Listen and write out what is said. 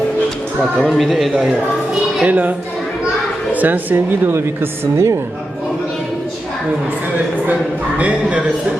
Bakalım bir de Ela'ya. Ela, sen sevgi dolu bir kızsın, değil mi? Sen ne neresi?